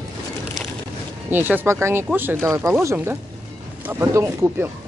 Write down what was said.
Не, сейчас пока не кушай, давай положим, да? А потом купим.